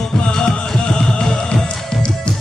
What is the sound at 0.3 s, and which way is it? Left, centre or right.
Music, centre.